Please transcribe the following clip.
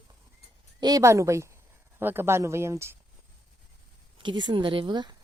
ए बानुबाई, बघा बानुबाई आमची किती सुंदर आहे बघा.